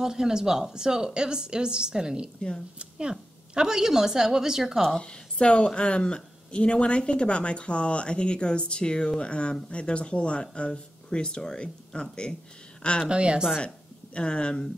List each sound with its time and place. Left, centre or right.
0.0 s a woman's voice: centre
5.0 s speech: left
13.1 s a woman's voice: right
14.1 s speech: left